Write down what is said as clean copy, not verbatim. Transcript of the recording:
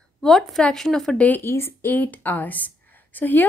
What fraction of a day is 8 hours? So here